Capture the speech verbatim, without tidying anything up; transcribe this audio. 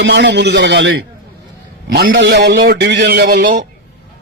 నిర్మాణం ముందు జరగాలి. మండల్ లెవెల్లో, డివిజన్ లెవెల్లో.